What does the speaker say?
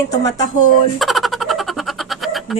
Tumatahol.